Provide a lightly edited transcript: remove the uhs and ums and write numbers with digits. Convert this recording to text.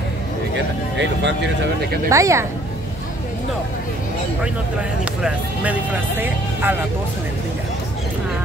Ey, los fans quieren saber de qué te... Vaya. No, hoy no traje disfraz. Me disfracé a las 12 del día.